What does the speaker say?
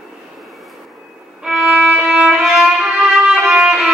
(no speech)